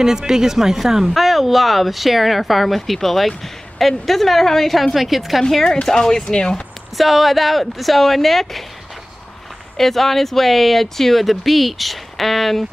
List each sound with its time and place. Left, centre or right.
0.0 s speech: centre
5.5 s speech: centre
7.0 s speech: centre
9.8 s speech: centre